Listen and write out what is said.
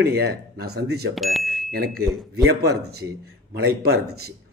நான் சந்திச்சப்ப எனக்கு வியப்பாக இருந்துச்சு, மலைப்பாக இருந்துச்சு.